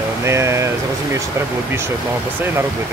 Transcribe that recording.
Не зрозумів, що треба було більше одного басейна робити.